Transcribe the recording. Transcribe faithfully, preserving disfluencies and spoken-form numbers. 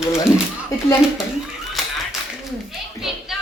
એટલે.